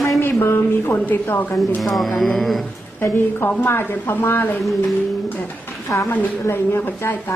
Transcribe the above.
ไม่มีเบอร์มีคนติดต่อกัน แต่ดีของมาจากพม่าอะไรมีแบบค้ามนุษย์อะไรเงี้ยเขาจ่ายตัง